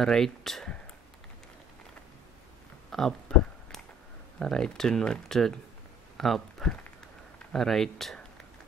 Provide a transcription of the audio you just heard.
Right, up, right inverted, up, right.